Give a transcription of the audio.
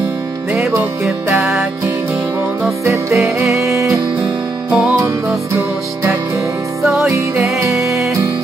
寝ぼけた君を乗せて、ほんの少しだけ急いで。